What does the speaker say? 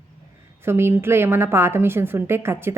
So మీ ఇంట్లో ఏమైనా పాత మిషన్స్ ఉంటే ఖచ్చితంగా.